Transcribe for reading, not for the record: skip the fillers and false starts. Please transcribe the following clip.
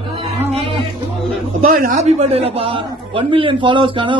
அப்பா, இது happy birthday இல்லப்பா, 1 மில்லியன் ஃபாலோவர்ஸ்க்கான.